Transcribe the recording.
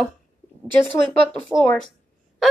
Just sweep up the floors.